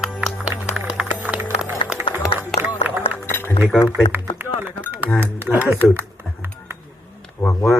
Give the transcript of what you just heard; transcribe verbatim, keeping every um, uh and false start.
อันนี้ก็เป็น งานล่าสุดนะฮะ หวังว่า